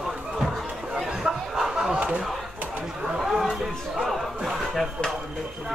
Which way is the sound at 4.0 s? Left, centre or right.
Centre.